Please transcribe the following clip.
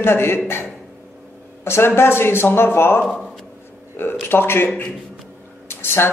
Nədir? Məsələn, bəzi insanlar var, tutaq ki, sən